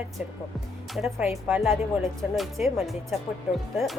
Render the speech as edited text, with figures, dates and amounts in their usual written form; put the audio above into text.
അരച്ചെടുക്കും. എന്നിട്ട് ഫ്രൈ പാനിൽ ആദ്യം വെളിച്ചെണ്ണ ഒഴിച്ച് മല്ലിച്ചപ്പ് ഇട്ട് കൊടുത്ത്.